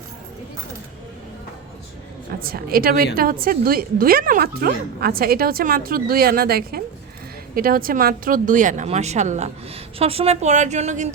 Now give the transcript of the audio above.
আচ্ছা, এটার ওয়েটটা হচ্ছে 2 আনা মাত্র। আচ্ছা, এটা হচ্ছে মাত্র 2 আনা। দেখেন, এটা হচ্ছে মাত্র 2 আনা, মাশাল্লাহ। সবসময় পরার জন্য কিন্তু।